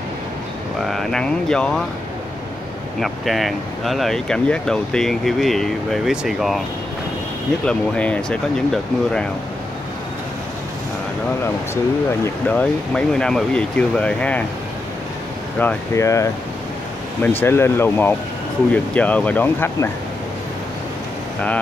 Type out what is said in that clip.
Và nắng gió ngập tràn, đó là cái cảm giác đầu tiên khi quý vị về với Sài Gòn. Nhất là mùa hè sẽ có những đợt mưa rào. Đó là một xứ nhiệt đới, mấy mươi năm rồi quý vị chưa về ha. Rồi thì mình sẽ lên lầu 1, khu vực chờ và đón khách nè.